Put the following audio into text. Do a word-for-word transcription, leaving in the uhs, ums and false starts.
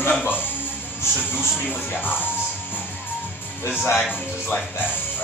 Remember, seduce me with your eyes. Exactly, just like that.